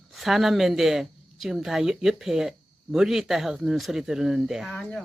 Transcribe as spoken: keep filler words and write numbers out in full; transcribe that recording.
사남매인데 지금 다 옆- 옆에 멀리 있다 하는 소리 들었는데. 아니요.